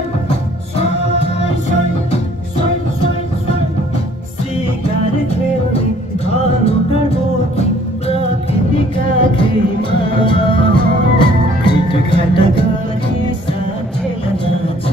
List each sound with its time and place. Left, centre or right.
0.7 s music: left
8.9 s music: left